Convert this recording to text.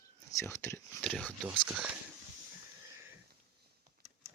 На цих трьох досках.